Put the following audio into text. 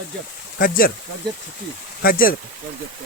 Khajar. Khajar.